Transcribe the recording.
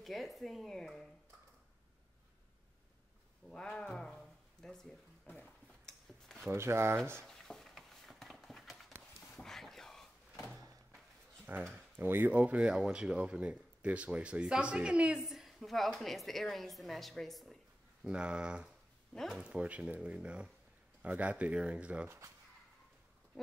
Gets in here. Wow. That's beautiful. Okay. Close your eyes. All right, y'all. All right. And when you open it, I want you to open it this way so you can see it. I'm thinking these, before I open it, it's the earrings to match bracelet. Nah. No? Unfortunately, no. I got the earrings, though.